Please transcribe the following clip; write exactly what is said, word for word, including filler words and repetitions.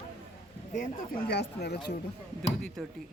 దేంతో ఫిల్ చేస్తున్నారో చూడు. దూదితోటి.